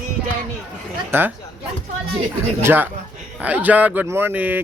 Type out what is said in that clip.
Jenny. Ha? Ja. Hi, Ja. Good morning.